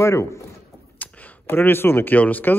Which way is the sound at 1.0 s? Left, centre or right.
Left.